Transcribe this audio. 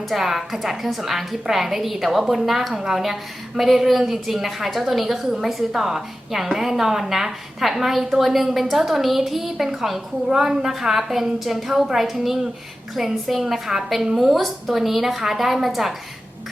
จะขจัดเครื่องสำอางที่แปรงได้ดี แต่ว่าบนหน้าของเราเนี่ยไม่ได้เรื่องจริง ๆนะคะ เจ้าตัวนี้ก็คือไม่ซื้อต่ออย่างแน่นอนนะ ถัดมาอีกตัวหนึ่งเป็นเจ้าตัวนี้ที่เป็นของ Curon นะคะ เป็น Gentle Brightening Cleansing นะคะ เป็นมูสตัวนี้นะคะได้มาจาก